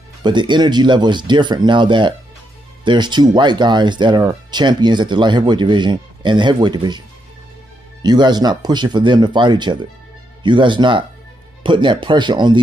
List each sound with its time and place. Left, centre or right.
0.2 s speech: centre
8.0 s speech: centre